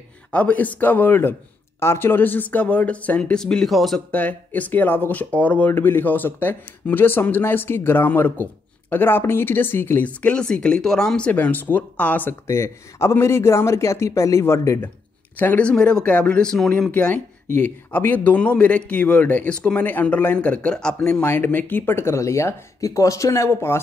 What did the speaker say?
अब इसका word archaeologist का वर्ड साइंटिस्ट भी लिखा हो सकता है, इसके अलावा कुछ और वर्ड भी लिखा हो सकता है। मुझे समझना है इसकी ग्रामर को। अगर आपने ये चीज़ें सीख ली, स्किल सीख ली, तो आराम से बैंड स्कोर आ सकते हैं। अब मेरी ग्रामर क्या थी, पहली what did, second is मेरे वोकैबुलरी सिनोनिम क्या है ये। अब ये दोनों मेरे कीवर्ड है, इसको मैंने अंडरलाइन कर कर अपने माइंड में कीप it कर लिया कि क्वेश्चन है वो पास।